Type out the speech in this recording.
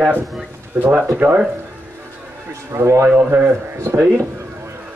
Gap with a lap to go, relying on her speed.